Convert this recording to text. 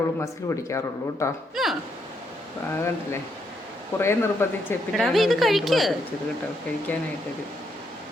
അവൾ മസിൽ പിടിക്കാറുള്ളൂ കേട്ടോ. കണ്ടില്ലേ, കുറേ നിർബന്ധിച്ച് പിന്നെ ഇത് കഴിക്ക്. പിടിച്ചത് കേട്ടോ കഴിക്കാനായിട്ടൊരു.